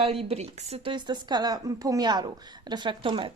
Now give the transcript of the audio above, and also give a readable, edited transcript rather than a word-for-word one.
Brix. To jest ta skala pomiaru refraktometru.